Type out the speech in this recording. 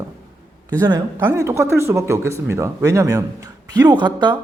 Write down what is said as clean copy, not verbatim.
괜찮아요? 당연히 똑같을 수밖에 없겠습니다. 왜냐면 B로 갔다?